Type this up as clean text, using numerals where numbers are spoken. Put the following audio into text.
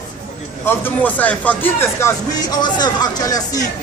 Of the Most High forgiveness, because we ourselves actually seek.